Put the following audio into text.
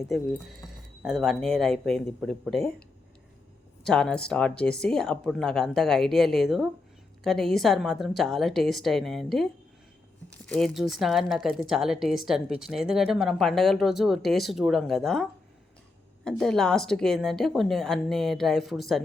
అయితే అది 1 ఇయర్ అయిపోయింది ఇప్పుడిప్పుడే ఛానల్ స్టార్ట్ చేసి. అప్పుడు నాకు అంతగా ఐడియా లేదు, కానీ ఈసారి మాత్రం చాలా టేస్ట్ అయినాయండి. ఏది చూసినా కానీ నాకైతే చాలా టేస్ట్ అనిపించినాయి. ఎందుకంటే మనం పండగల రోజు టేస్ట్ చూడం కదా. అంటే లాస్ట్కి ఏంటంటే కొన్ని అన్ని డ్రై ఫ్రూట్స్ అన్నీ.